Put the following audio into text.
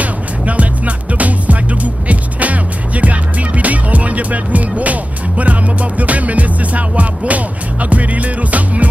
Now let's knock the boots like the group H-Town. You got BBD all on your bedroom wall, but I'm above the rim and this is how I ball. A gritty little something.